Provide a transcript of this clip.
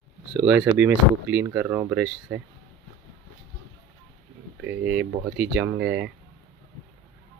So guys अभी मैं इसको क्लीन कर रहा हूँ ब्रश से, ये बहुत ही जम गया है।